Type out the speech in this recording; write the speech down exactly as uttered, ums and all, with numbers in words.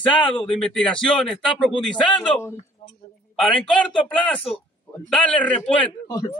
De investigación está profundizando para en corto plazo darle respuesta.